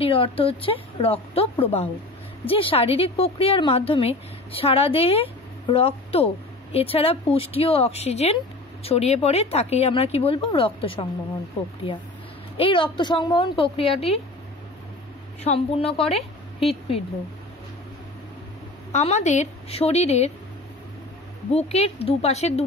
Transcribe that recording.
অর্থ হচ্ছে রক্ত প্রবাহ। যে শারীরিক প্রক্রিয়ার মাধ্যমে সারা দেহে রক্ত, এছাড়া পুষ্টি ও অক্সিজেন ছড়িয়ে পড়ে, তাকেই আমরা কি বলবো? রক্ত সংবহন প্রক্রিয়া। এই রক্ত সংবহন প্রক্রিয়াটি সম্পূর্ণ করে হৃৎপিণ্ড। আমাদের শরীরের বুকের দুপাশে।